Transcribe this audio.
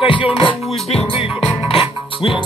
Like you don't know who we be neither. We.